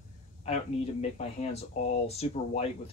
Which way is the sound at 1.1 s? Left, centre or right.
Left.